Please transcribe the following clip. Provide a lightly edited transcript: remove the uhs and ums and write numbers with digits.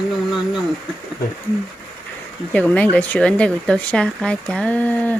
Ces kuv me nkawd swm ua ntej kuv tau saj qab cas.